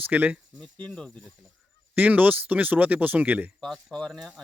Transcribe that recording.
केले? मी 3 डोस दिले त्याला. 3 डोस तुम्ही सुरुवातीपासून केले. 5 फवारण्या.